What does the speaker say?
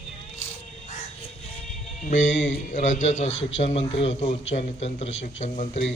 मी राज्याचा शिक्षण मंत्री होतो, उच्च आणि तंत्र शिक्षण मंत्री.